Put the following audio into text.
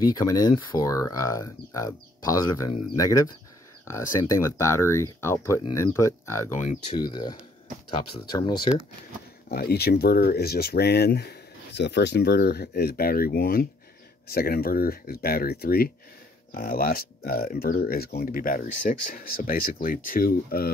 Coming in for positive and negative. Same thing with battery output and input going to the tops of the terminals here. Each inverter is just ran. So the first inverter is battery 1. Second inverter is battery 3. Last inverter is going to be battery 6. So basically two